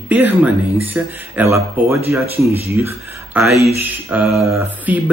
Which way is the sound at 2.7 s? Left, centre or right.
Centre.